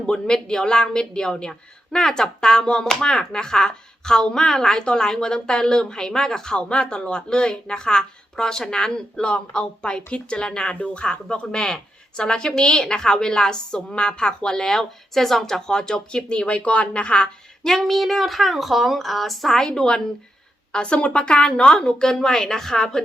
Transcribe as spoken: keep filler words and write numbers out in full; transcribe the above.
บนเม็ดเดียวล่างเม็ดเดียวเนี่ยน่าจับตามองมากๆนะคะ เขามาหลายต่อหลายงวดตั้งแต่เริ่มไหมากกับเขามาตลอดเลยนะคะ เพราะฉะนั้นลองเอาไปพิจารณาดูค่ะ คุณพ่อคุณแม่สำหรับคลิปนี้นะคะ เวลาสมมาพาควรแล้วเซซองจะขอจบคลิปนี้ไว้ก่อนนะคะ ยังมีแนวทางของเออสายด่วน เอ่อสมุทรปราการเนาะหนูเกินไว้นะคะเพิ่น